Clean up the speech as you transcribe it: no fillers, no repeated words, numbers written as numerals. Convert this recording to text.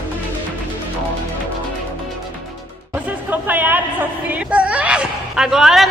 Vocês acompanharam o desafio? Agora